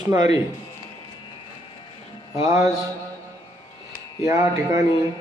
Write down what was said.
हरी. आज या ठिकाणी.